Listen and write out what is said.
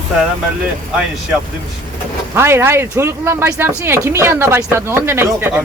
Seneden beri aynı işi yaptığım iş. Hayır hayır, çocukluktan başlamışsın ya, kimin yanında başladın onu demek Yok istedim.